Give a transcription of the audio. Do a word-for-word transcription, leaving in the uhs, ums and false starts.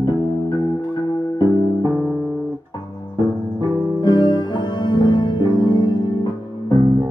(no speech)